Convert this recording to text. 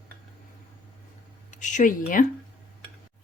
Що є.